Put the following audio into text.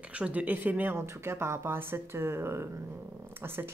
Quelque chose de éphémère en tout cas par rapport à cette.